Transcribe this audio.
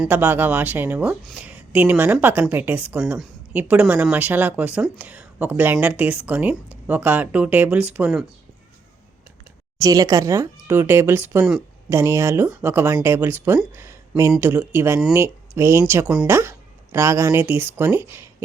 ఎంత బాగా వాష్ అయినవో. దీన్ని మనం పక్కన పెట్టేసుకుందాం. ఇప్పుడు మనం మసాలా కోసం ఒక బ్లెండర్ తీసుకొని ఒక 2 టేబుల్ స్పూన్ జీలకర్ర, 2 టేబుల్ స్పూన్ ధనియాలు, ఒక 1 టేబుల్ స్పూన్ మెంతులు, ఇవన్నీ వేయించకుండా రాగానే తీసుకొని.